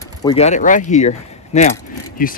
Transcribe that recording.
We got it right here. Now, you see